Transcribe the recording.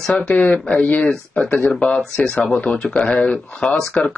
जैसा कि ये तजर्बात से साबित हो चुका है, खासकर।